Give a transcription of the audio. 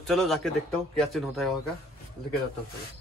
चलो जाके देखता हूँ क्या सीन होता है वहाँ का, लेके जाता हूँ। चलो।